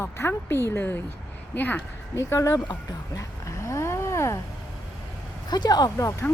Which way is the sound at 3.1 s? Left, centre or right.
Left.